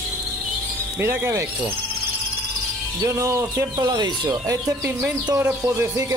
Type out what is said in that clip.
Mira qué mezcla. Yo no, siempre lo he dicho, este pigmento ahora puedo decir que